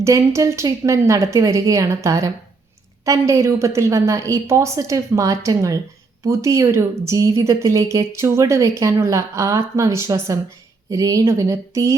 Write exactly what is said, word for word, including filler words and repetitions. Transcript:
Dental treatment നടത്തി വരികയാണ് താരം. തന്റെ രൂപത്തിൽ വന്ന ഈ പോസിറ്റീവ് മാറ്റങ്ങൾ പുതിയൊരു ജീവിതത്തിലേക്ക് ചുവടുവെക്കാനുള്ള ആത്മവിശ്വാസം രേണുവിന്.